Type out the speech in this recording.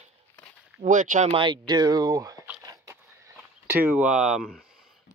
Which I might do to